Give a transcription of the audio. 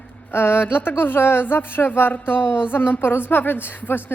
Dlatego, że zawsze warto ze mną porozmawiać właśnie.